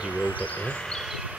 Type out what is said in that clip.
He rolled up there.